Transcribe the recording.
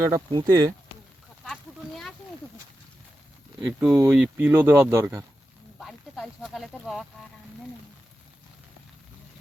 একটা পুঁতে একটু ওই পিলো দেওয়ার দরকার। বাড়িতে কাল সকালে তোর বাবা খাওয়ার আনবে না।